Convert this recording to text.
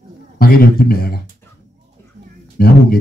Magerio ti mega. Mea bunge.